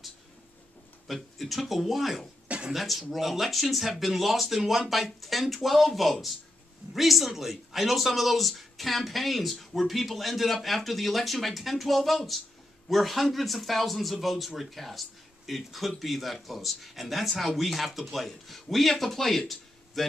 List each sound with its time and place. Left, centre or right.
1.0 s speech: centre
2.4 s a sound: right
2.7 s speech: centre